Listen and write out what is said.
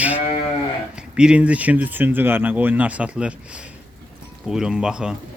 Birinci, ikinci, üçüncü qarına qoyunlar satılır. Buyurun baxın.